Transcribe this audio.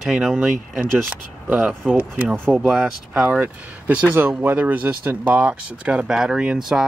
Only and just full blast power it. This is a weather resistant box. It's got a battery inside.